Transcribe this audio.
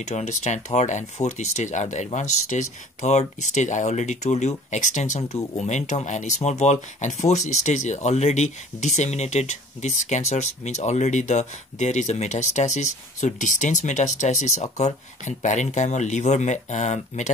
To understand, third and fourth stage are the advanced stage. Third stage, I already told you, extension to omentum and small bowel, and fourth stage is already disseminated. This cancers means already there is a metastasis, so distance metastasis occur and parenchymal liver.